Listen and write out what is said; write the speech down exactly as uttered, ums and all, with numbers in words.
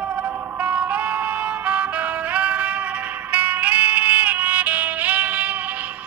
(no speech)